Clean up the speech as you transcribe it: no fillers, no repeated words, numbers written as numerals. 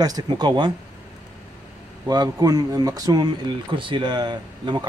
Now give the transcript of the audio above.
بلاستيك مقوى، وبكون مقسوم الكرسي لمقعد.